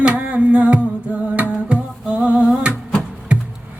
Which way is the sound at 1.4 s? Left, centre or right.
Right.